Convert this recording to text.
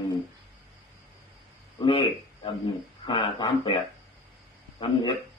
เลขอัน 538 31